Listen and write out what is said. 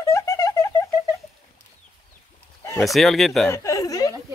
Pues sí, Olguita. Sí.